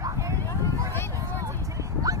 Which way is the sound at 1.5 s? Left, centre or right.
Right.